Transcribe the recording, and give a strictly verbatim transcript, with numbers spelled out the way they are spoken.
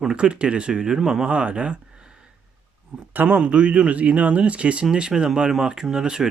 Bunu kırk kere söylüyorum ama hala tamam duydunuz, inandınız, kesinleşmeden bari mahkumlara söyle.